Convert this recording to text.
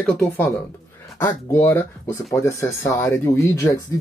Que eu estou falando? Agora você pode acessar a área de widgets de